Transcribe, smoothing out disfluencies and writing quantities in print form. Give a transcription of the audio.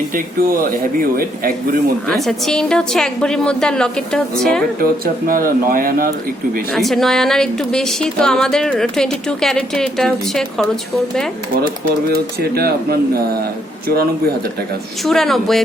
এটা একটু heavy weight, এক ভরির মধ্যে। আচ্ছা, চেইনটা হচ্ছে এক ভরির মধ্যে, আর লকেটটা হচ্ছে? লকেটটা হচ্ছে আপনার 9 আনার একটু বেশি। আচ্ছা, 9 আনার একটু বেশি। তো আমাদের 22 ক্যারেটের এটা হচ্ছে খরচ পড়বে? খরচ পড়বে হচ্ছে এটা আপনার 94,000 টাকা। 94।